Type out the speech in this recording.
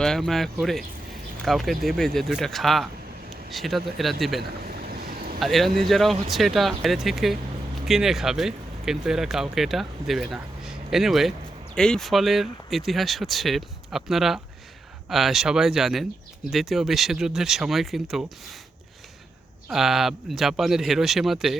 দয়া মায়া করে কাউকে দেবে যে দুইটা খা, সেটা তো এরা দিবে না। আর এরা নিজেরাও হচ্ছে এটা বাইরে থেকে কিনে খাবে, কিন্তু এরা কাউকে এটা দেবে না। এনিওয়ে, এই ফলের ইতিহাস হচ্ছে আপনারা সবাই জানেন, দ্বিতীয় বিশ্বযুদ্ধের সময় কিন্তু জাপানের হিরোশিমাতে।